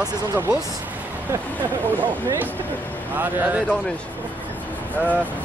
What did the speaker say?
Das ist unser Bus. Oder auch nicht. Ah, nee, doch nicht.